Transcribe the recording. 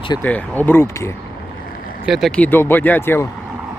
Бачите, обрубки. Це такий довбодятел.